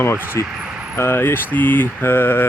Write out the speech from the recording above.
Jeśli